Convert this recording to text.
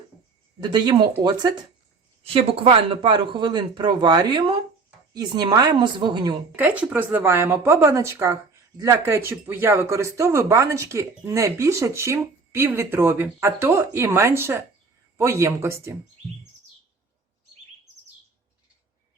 Додаємо оцет, ще буквально пару хвилин проварюємо і знімаємо з вогню. Кетчуп розливаємо по баночках. Для кетчупу я використовую баночки не більше, ніж півлітрові, а то і менше по ємкості.